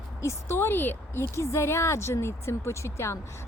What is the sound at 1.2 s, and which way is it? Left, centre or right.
Speech, left.